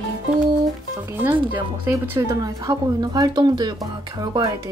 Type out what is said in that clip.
그리고 여기는 이제 뭐 세이브 칠드런에서 하고 있는 활동들과 결과에